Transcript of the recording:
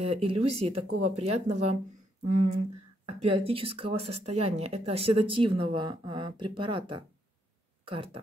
Иллюзии такого приятного апиатического состояния. Это седативного препарата карта.